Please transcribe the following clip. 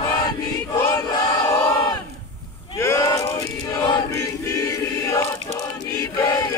Νικολαών και ορμητήριο των.